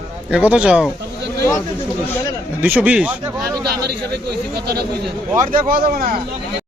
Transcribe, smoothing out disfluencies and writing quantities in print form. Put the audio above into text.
এ কত চাও? 220। আমি তো আমার হিসাবে কইছি, কথাটা বুঝেন।